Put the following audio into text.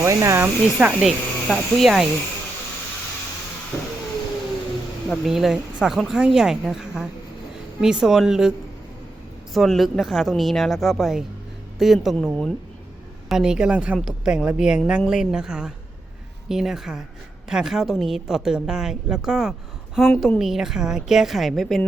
ว่ายน้ำมีสระเด็กสระผู้ใหญ่ แบบนี้เลยสระค่อนข้างใหญ่นะคะ มีโซนลึก โซนลึกนะคะ ตรงนี้นะ แล้วก็ไปตื้นตรงนู้น อันนี้กำลังทำตกแต่งระเบียงนั่งเล่นนะคะ นี่นะคะ ทางเข้าตรงนี้ต่อเติมได้ แล้วก็ห้องตรงนี้นะคะ แก้ไขไม่เป็น